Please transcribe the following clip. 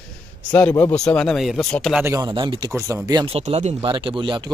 Sizlar bo'lsa, mana bu yerda sotiladiganidan bitta ko'rsataman. Bu ham sotiladi, endi baraka bo'lyapti.